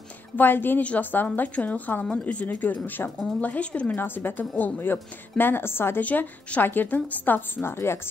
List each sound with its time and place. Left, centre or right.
0.4 s a woman's voice: left
4.0 s a woman's voice: left
6.0 s a woman's voice: left